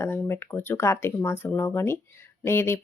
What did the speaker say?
పెట్టుకోవచ్చు. కార్తీక మాసంలో కానీ లేదు.